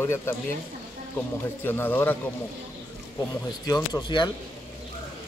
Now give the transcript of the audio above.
También como gestionadora, como gestión social.